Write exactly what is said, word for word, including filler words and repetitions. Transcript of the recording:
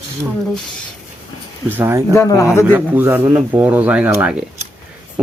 সন্দেশ। জায়গা কম, হাতে দিয়ে পূজার জন্য বড় জায়গা লাগে।